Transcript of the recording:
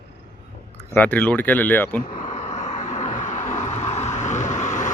रात्री लोड केलेले आहे आपण.